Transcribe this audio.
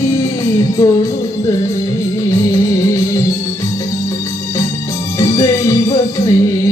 കൊളുത്തണേ. ദൈവസ്നേഹ.